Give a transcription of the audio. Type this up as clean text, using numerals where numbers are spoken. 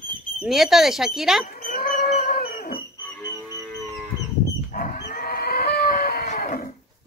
Nieta de Shakira.